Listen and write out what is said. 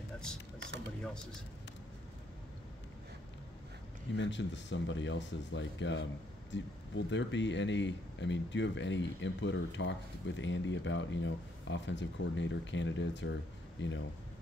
That's somebody else's. You mentioned the somebody else's, like, will there be any, I mean, do you have any input or talk with Andy about, you know, offensive coordinator candidates or, you know,